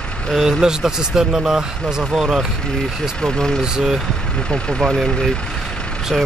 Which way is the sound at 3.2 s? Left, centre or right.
Centre.